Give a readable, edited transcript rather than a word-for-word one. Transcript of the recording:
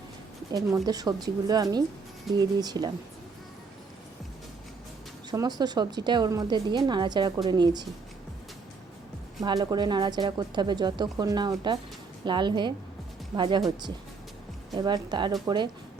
এর মধ্যে সবজিগুলো আমি দিয়ে দিয়েছিলাম। সমস্ত সবজিটা ওর মধ্যে দিয়ে নাড়াচাড়া করে নিয়েছি। ভালো করে নাড়াচাড়া করতে হবে যতক্ষণ না ওটা লাল হয়ে ভাজা হচ্ছে। এবার তার উপরে।